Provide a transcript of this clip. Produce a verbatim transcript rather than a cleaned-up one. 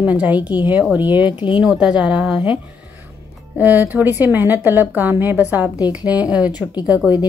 मंजाई की है और ये क्लीन होता जा रहा है। थोड़ी सी मेहनत तलब काम है, बस आप देख लें, छुट्टी का कोई दिन।